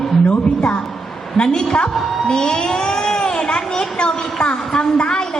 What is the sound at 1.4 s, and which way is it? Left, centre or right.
Speech, left.